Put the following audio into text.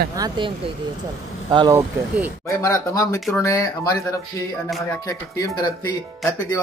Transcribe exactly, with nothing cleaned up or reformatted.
હા, તો એમ કહી દઈએ, ચાલો. હાલો, ઓકે. ભાઈ, મારા તમામ મિત્રોને અમારી તરફથી અને અમારી આખી આખી ટીમ તરફથી હેપી દિવાળી.